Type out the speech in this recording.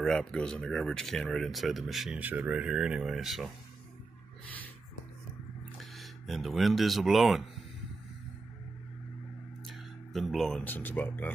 Wrap goes in the garbage can right inside the machine shed right here anyway, so. And the wind is blowing. Been blowing since about, I